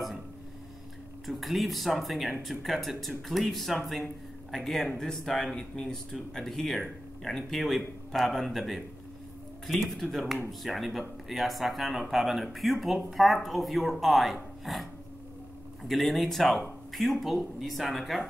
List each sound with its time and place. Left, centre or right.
1.2 s speech: centre